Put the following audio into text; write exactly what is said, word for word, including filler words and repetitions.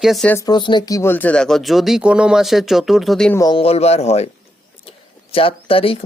কে শেষ প্রশ্নে কি বলছে দেখো, যদি কোনো মাসে চতুর্থ দিন মঙ্গলবার হয়, চার তারিখ।